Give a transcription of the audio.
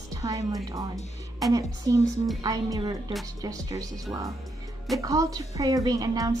Time went on, and it seems I mirrored those gestures as well. The call to prayer being announced.